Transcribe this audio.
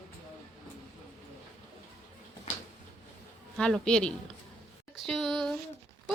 હાલો, પહેરી લ્યો.